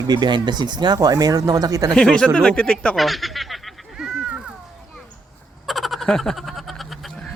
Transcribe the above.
Behind the scenes nga ako ay meron ako nakita Yung isa doon nagsusulo. nagtitiktok oh.